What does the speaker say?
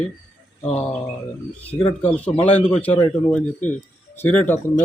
Cigarette కాలుస్తూ మళ్ళీ ఎందుకు వచ్చారో ఇటు నువ్వు అని చెప్పి సిగరెట్ అతని మీద.